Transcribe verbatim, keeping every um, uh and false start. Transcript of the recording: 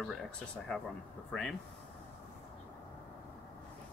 Whatever excess I have on the frame.